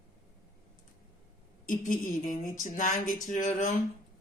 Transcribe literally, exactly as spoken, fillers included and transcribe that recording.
İpi iğnenin içinden geçiriyorum.